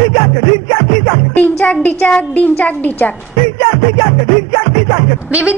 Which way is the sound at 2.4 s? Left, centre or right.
Left.